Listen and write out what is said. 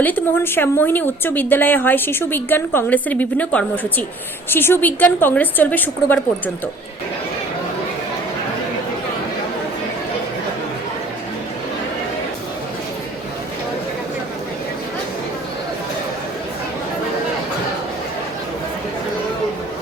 ললিতমোহন শ্যামমোহিনী উচ্চ বিদ্যালয়ে হয় শিশু বিজ্ঞান কংগ্রেসের বিভিন্ন কর্মসূচি। শিশু বিজ্ঞান কংগ্রেস চলবে শুক্রবার পর্যন্ত।